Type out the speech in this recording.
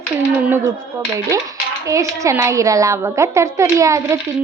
Full ನುಣ್ಣಗೆ ರುಬ್ಕೋಬೇಡಿ, taste ಚೆನ್ನಾಗಿರಲ್ಲ ಆವಾಗ. ತರ್ತರಿ ಆದರೆ.